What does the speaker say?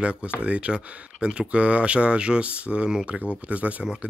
Leacul ăsta de aici, pentru că așa jos nu cred că vă puteți da seama cât.